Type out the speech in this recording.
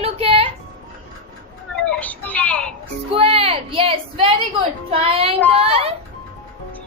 Look here. Square. Square. Yes, very good. Triangle.